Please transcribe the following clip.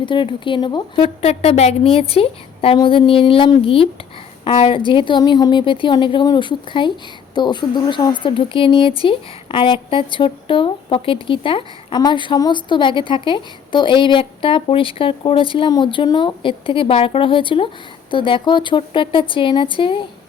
ভিতরে ঢুকিয়ে নেবো। ছোট্ট একটা ব্যাগ নিয়েছি, তার মধ্যে নিয়ে নিলাম গিফট। আর যেহেতু আমি হোমিওপ্যাথি অনেক রকমের ওষুধ খাই, তো ওষুধগুলো সমস্ত ঢুকিয়ে নিয়েছি। আর একটা ছোট্ট পকেট গীতা আমার সমস্ত ব্যাগে থাকে, তো এই ব্যাগটা পরিষ্কার করেছিলাম, ওর জন্য এর থেকে বার করা হয়েছিল। তো দেখো ছোট্ট একটা চেন আছে।